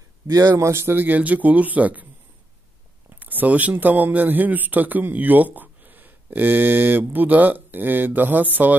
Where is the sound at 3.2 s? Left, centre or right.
Right.